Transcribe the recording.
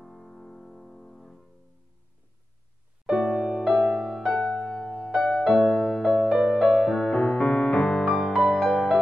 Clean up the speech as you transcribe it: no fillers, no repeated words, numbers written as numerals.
(no speech)